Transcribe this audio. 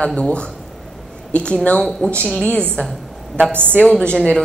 E que não utiliza da pseudo-generosidade.